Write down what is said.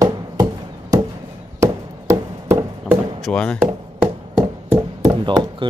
Nó bắt chúa này. Đó cứ.